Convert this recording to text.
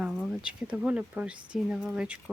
Наволочки доволі прості, невеличкого.